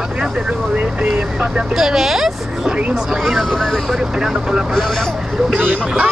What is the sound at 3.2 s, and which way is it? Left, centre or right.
Speech, centre.